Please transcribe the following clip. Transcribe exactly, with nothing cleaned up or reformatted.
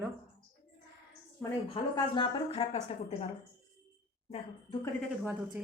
মানে ভালো কাজ না পারো, খারাপ কাজটা করতে পারো। দেখো ধূপকাঠি থেকে ধোঁয়া ধরছে।